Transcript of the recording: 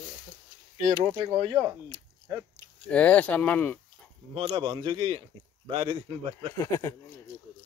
ए रोपेको हो यो? ए सन्मान। म त भन्छु कि 12 दिन भयो।